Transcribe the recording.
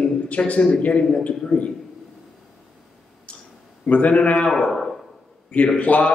Checks into getting that degree. Within an hour, he had applied.